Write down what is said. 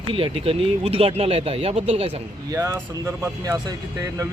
या ठिकाणी उद्घाटनाला येत आहे, याबद्दल काय सांगणार? या संदर्भात मी असं आहे की ते नवीन.